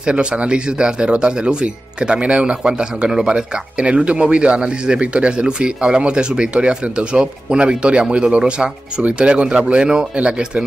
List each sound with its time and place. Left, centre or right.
0.0 s speech: right